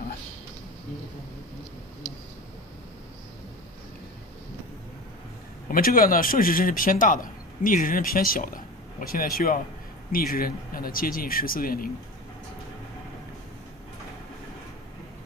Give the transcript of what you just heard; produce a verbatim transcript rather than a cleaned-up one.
我们这个呢，顺时针是偏大的，逆时针是偏小的。我现在需要逆时针让它接近十四点零。